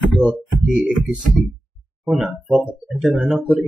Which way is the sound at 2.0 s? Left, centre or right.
Centre.